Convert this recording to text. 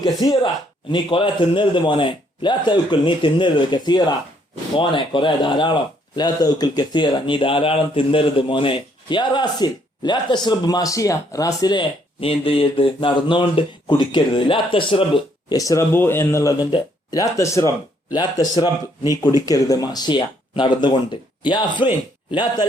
കസീറ, നീ കുറെ തിന്നരുത് മോനെ. ലാ തഅക്കുൽ, നീ തിന്നരുത്. കസീറ മോനെ, കുറെ ധാരാളം. ലാ തഅക്കുൽ കസീറ, നീ ധാരാളം തിന്നരുത് മോനെ. യാ റാസിൽ ലാ തശ്റബ് മാഷിയ, റാസിലെ നീ എന്ത് ചെയ്യരുത്? നടന്നുകൊണ്ട് കുടിക്കരുത്. ലാ തശ്റബ്, യശ്റബു എന്നുള്ളതിന്റെ ലാ തശ്റബ്, ലാ തശ്റബ് നീ കുടിക്കരുത്, മാഷിയ നടന്നുകൊണ്ട്. യാ അഫ്രീൻ ലാ.